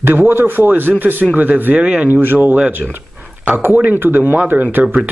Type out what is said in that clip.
The waterfall is interesting with a very unusual legend. According to the modern